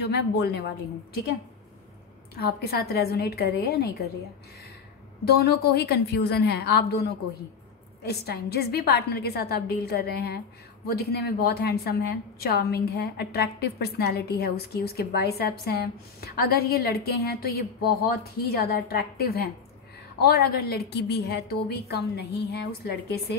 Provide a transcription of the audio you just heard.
जो मैं बोलने वाली हूँ, ठीक है, आपके साथ रेजोनेट कर रही है या नहीं कर रही है। दोनों को ही कंफ्यूजन है, आप दोनों को ही इस टाइम। जिस भी पार्टनर के साथ आप डील कर रहे हैं वो दिखने में बहुत हैंडसम है, चार्मिंग है, अट्रैक्टिव पर्सनैलिटी है उसकी, उसके बाइसेप्स हैं। अगर ये लड़के हैं तो ये बहुत ही ज़्यादा अट्रैक्टिव हैं, और अगर लड़की भी है तो भी कम नहीं है उस लड़के से।